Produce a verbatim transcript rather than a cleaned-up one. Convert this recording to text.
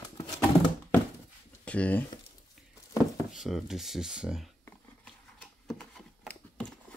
Okay, so this is uh,